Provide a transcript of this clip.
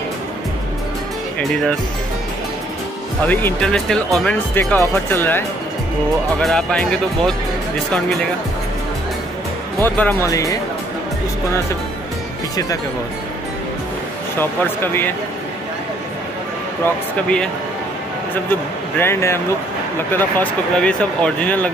Adidas. अभी international women's day का offer चल रहा है, तो अगर आप आएंगे तो बहुत डिस्काउंट मिलेगा। बहुत बड़ा मॉल है ये, उस कोना से पीछे तक है बहुत। शॉपर्स का भी है, क्रॉक्स का भी है। ये सब जो ब्रांड है, हम लोग लगता था फर्स्ट कॉपी, अभी सब ओरिजिनल।